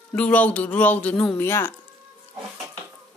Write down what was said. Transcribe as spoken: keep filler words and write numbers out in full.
Du rau du rau du nu mi a.